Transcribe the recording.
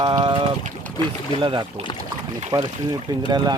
Piece दिला जातो आणि पर पिंजऱ्याला.